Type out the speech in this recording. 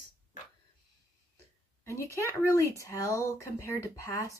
And you can't really tell compared to past